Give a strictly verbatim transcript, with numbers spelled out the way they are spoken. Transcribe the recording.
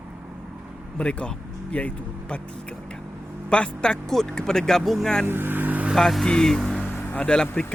Mereka, iaitu Parti Gerakan. PAS takut kepada gabungan parti uh, dalam Perikatan.